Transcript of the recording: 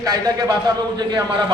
કાયદા કે ભાષામાં એવું છે કે અમારા.